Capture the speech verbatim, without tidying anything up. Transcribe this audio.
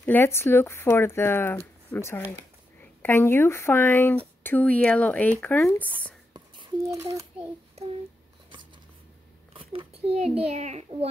Let's look for the, I'm sorry. Can you find two yellow acorns? Yellow acorns. Here, there.